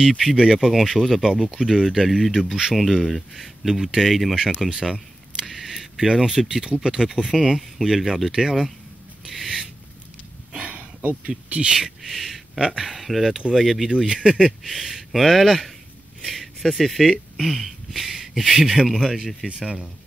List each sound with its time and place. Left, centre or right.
0.4 s speech: centre
4.9 s camera: centre
5.5 s a sound: centre
6.4 s speech: centre
9.3 s a sound: centre
10.6 s a sound: right
11.2 s speech: right
11.7 s speech: centre
13.8 s speech: centre
19.1 s speech: centre